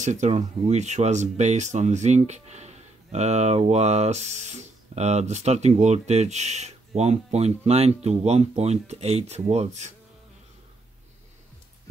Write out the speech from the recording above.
Which was based on zinc, was the starting voltage 1.9 to 1.8 volts.